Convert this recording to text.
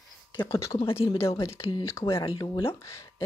كي قلت لكم غادي نبداو بهذيك الكويره الأولى.